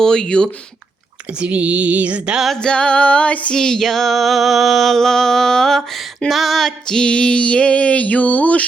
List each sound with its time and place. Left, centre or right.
0.0 s female singing: centre
1.3 s speech: right
2.6 s female singing: centre
3.5 s female singing: centre; by 8.6 s left